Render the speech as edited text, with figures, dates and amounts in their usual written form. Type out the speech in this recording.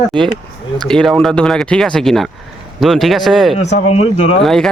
এই রাউন্ডটা দেখুন আগে ঠিক আছে কিনা, দেখুন ঠিক আছে না। এখানে।